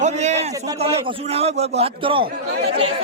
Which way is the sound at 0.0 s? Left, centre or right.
Right.